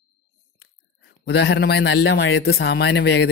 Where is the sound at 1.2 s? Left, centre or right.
Left.